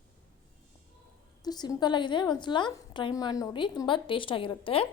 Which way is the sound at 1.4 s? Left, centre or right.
Centre.